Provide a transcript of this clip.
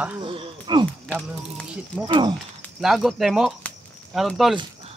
Gam shit mo. Lagot na mo. Karon tol.